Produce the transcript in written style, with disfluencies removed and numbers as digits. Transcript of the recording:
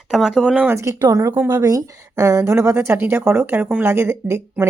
তা মাকে বললাম আজকে একটু অন্যরকমভাবেই ধনেপাতার চাটনিটা করো, কীরকম লাগে মানে।